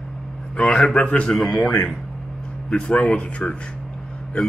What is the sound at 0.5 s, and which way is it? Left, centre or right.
Speech, left.